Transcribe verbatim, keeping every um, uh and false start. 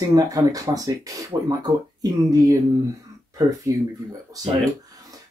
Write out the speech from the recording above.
That kind of classic, what you might call Indian perfume, if you will. So Yeah.